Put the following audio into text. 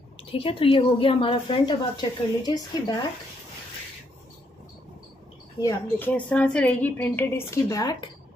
ठीक है, तो ये हो गया हमारा फ्रंट। अब आप चेक कर लीजिए इसकी बैक, ये आप देखें इस तरह से रहेगी प्रिंटेड इसकी बैक।